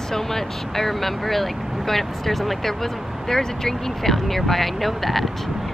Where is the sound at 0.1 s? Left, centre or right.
Centre.